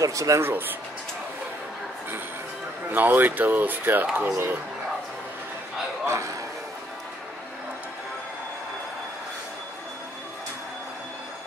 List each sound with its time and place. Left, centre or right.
0.0 s speech: right
0.4 s speech: right
2.9 s speech: right
6.0 s speech: right